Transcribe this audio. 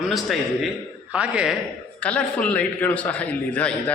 ಗಮನಿಸ್ತಾ ಇದ್ದೀರಿ. ಹಾಗೆ ಕಲರ್ಫುಲ್ ಲೈಟ್ಗಳು ಸಹ ಇಲ್ಲಿ ಇದೆ.